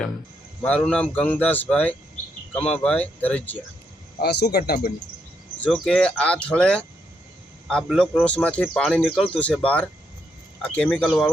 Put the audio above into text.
મારું નામ ગંગદાસભાઈ કમાભાઈ દરજિયા. આ શું ઘટના બની? જો કે આ થળે આ બ્લોક રોસમાંથી પાણી નીકળતું છે બહાર, આ કેમિકલવાળું.